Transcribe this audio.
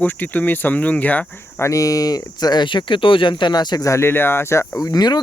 गोष्टी तुम्ही समजून घ्या आणि शक्यतो जंतनाशक झालेल्या अशा निरोगी.